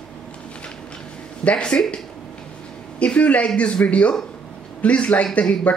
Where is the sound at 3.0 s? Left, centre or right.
Left.